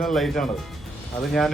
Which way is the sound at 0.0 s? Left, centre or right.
Centre.